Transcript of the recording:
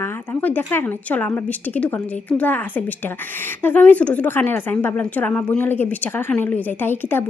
আমি কই দেখা এখানে চলো আমরা 20 টাকা দোকানে যাই, কিন্তু আছে 20 টাকা। তারপর আমি ছোটো ছোটো খানের আছে, আমি ভাবলাম চলো আমার বোনের লাগে 20 টাকার খানে লই যাই, তাই কিতা।